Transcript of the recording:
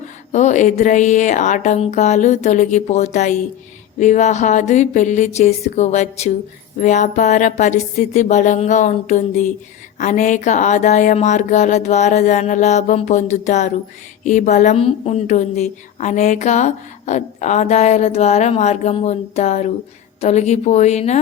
ఎదురయ్యే ఆటంకాలు తొలగిపోతాయి. వివాహాది పెళ్లి చేసుకోవచ్చు. వ్యాపార పరిస్థితి బలంగా ఉంటుంది. అనేక ఆదాయ మార్గాల ద్వారా ధనలాభం పొందుతారు. ఈ బలం ఉంటుంది. అనేక ఆదాయాల ద్వారా మార్గం పొందుతారు. తొలగిపోయిన.